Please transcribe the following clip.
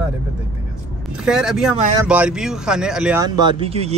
आ रहे हैं, फिर देखते हैं कैसे। खैर अभी हम आए हैं बारबेक्यू खाने, अलियान बारबेक्यू।